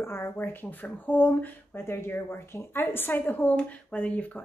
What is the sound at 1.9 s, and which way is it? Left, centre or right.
A woman's voice, left.